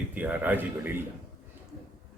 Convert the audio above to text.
ರೀತಿಯ ರಾಜಿಗಳಿಲ್ಲ.